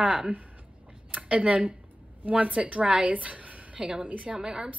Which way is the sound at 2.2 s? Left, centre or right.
Right.